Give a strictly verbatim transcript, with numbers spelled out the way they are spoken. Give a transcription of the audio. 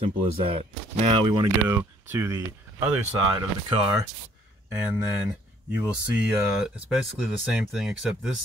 Simple as that. Now we want to go to the other side of the car, and then you will see uh, it's basically the same thing, except this.